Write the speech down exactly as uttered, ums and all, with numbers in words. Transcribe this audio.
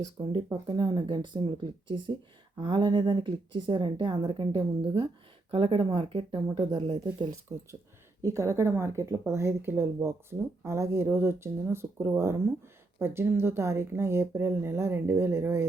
చేసుకోండి. పక్కనే ఉన్న గంట సింబల్ క్లిక్ చేసి ఆల్ అనే దాన్ని క్లిక్ చేశారంటే అందరికంటే ముందుగా కలకడ మార్కెట్ టమోటో ధరలు అయితే తెలుసుకోవచ్చు. ఈ కలకడ మార్కెట్లో పదహైదు కిలోల బాక్సులు, అలాగే ఈరోజు వచ్చిందను శుక్రవారము పద్దెనిమిదో తారీఖున ఏప్రిల్ నెల రెండు వేల ఇరవై.